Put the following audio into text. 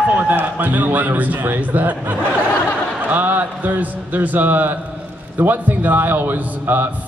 With that. My Do you want to rephrase that? There's the one thing that I always